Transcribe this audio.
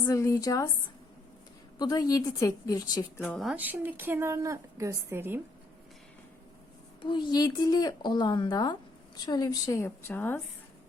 Hazırlayacağız. Bu da 7 tek bir çiftli olan. Şimdi kenarını göstereyim. Bu yedili olanda şöyle bir şey yapacağız.